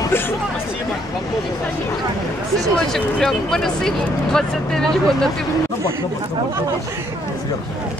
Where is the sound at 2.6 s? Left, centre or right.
Centre.